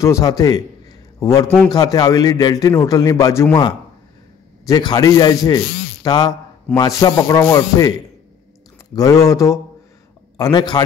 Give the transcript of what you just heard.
સાથે વરકુંડ ખાતે આવેલી ડેલ્ટિન હોટલની બાજુમાં જે ખાડી જાય છે ત્યાં માછલા પકડવા અર્થે ગયો હતો અને ખાડી.